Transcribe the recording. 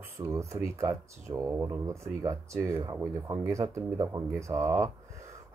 복수 three gods죠. One of the three gods 하고 이제 관계사 뜹니다. 관계사.